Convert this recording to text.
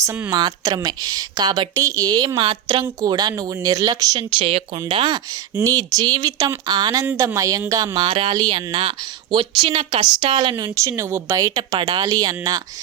మాత్రమే. కాబట్టి ఏ మాత్రం కూడా నువ్వు నిర్లక్ష్యం చేయకుండా నీ జీవితం ఆనందమయంగా మారాలి అన్నా, వచ్చిన కష్టాల నుంచి నువ్వు బయటపడాలి అన్నా.